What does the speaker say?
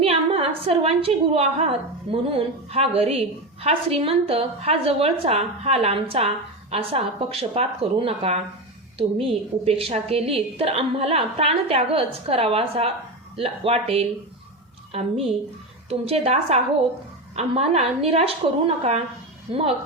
तुम्ही आम्हा सर्वांचे गुरु आहात, म्हणून हा गरीब, हा श्रीमंत, हा जवळचा, हा लांबचा असा पक्षपात करू नका. तुम्ही उपेक्षा केली तर आम्हाला प्राणत्यागच करावासा वाटेल. आम्ही तुमचे दास आहोत, आम्हाला निराश करू नका. मग.